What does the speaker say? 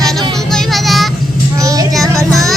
হলো ফুলকপি ভাজা, এইটা হলো।